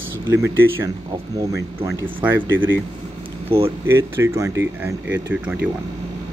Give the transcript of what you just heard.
Limitation of movement 25 degree for A320 and A321.